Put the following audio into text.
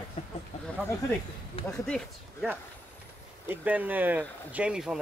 Een gedicht. Een gedicht, ja. Ik ben Jamie van